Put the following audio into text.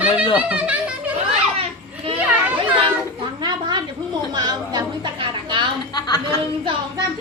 ฟังหน้าบ้านอย่าเพิ่งมองมาอย่าเพิ่งตะกาตะกามหนึ่งสองสาม